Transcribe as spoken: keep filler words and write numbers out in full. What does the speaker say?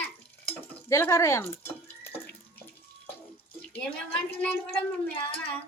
జీలకర్ర వేయమ్మ. ఏమేమి వంటలు కూడా మీ నాన్న.